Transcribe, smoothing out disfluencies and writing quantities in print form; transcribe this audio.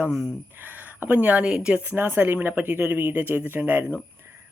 അപ്പം ഞാൻ ജസ്ന സലീമിനെ പറ്റിയിട്ടൊരു വീഡിയോ ചെയ്തിട്ടുണ്ടായിരുന്നു.